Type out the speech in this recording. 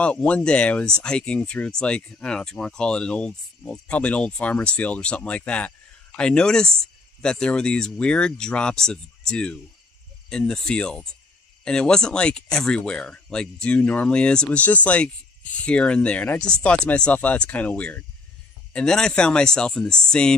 One day I was hiking through, it's like, I don't know if you want to call it an old, well, probably an old farmer's field or something like that. I noticed that there were these weird drops of dew in the field. And it wasn't like everywhere, like dew normally is. It was just like here and there. And I just thought to myself, oh, that's kind of weird. And then I found myself in the same